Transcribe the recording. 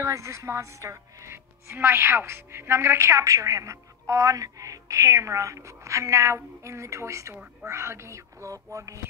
Realize this monster is in my house, and I'm gonna capture him on camera. I'm now in the toy store where Huggy Wuggy.